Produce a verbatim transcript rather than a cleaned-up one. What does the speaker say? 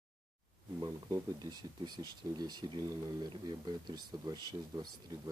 Банкнота десять тысяч тенге, серийный номер Е Б триста двадцать шесть двадцать три.